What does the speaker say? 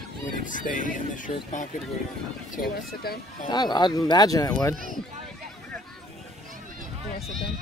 Would it stay in the shirt pocket? Would it You want to sit down? I'd imagine it would. You want to sit down?